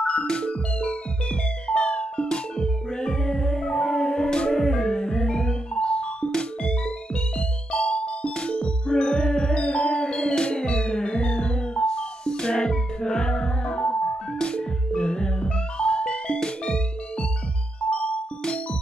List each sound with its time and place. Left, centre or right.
0.0 s music: left